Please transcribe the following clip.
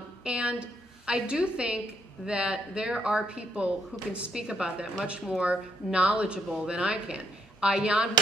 And I do think that there are people who can speak about that much more knowledgeable than I can. Ayaan.